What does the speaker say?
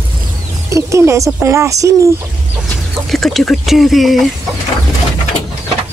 Iki ndek sebelah sini. Iki gede-gede iki.